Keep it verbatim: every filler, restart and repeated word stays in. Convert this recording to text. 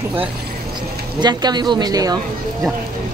Diyan kami bumili, oh.